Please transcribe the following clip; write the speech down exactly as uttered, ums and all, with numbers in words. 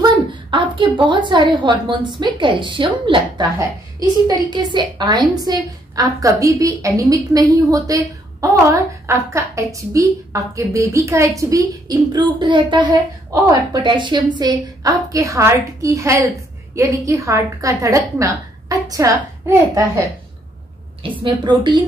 Even आपके बहुत सारे हॉर्मोन्स में कैल्शियम लगता है। इसी तरीके से आयरन से आप कभी भी एनीमिक नहीं होते और आपका एचबी, आपके बेबी का एचबी इंप्रूव्ड रहता है। और पोटेशियम से आपके हार्ट की हेल्थ यानी कि हार्ट का धड़कना अच्छा रहता है। इसमें प्रोटीन।